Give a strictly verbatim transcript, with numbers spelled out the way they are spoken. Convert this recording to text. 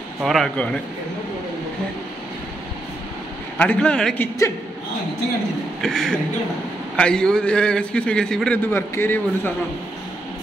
ഓവറാക്കുവാണ്. അടുക്കള, കിച്ചൺ. അയ്യോ, excuse me guys, ഇവിടെ എന്ത് വർക്ക് ഏരിയ പോലെ സാധനമാണ്.